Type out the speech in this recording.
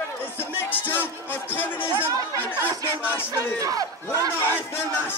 It's a mixture of communism and ethno-nationalism. We're not ethno-nationalists.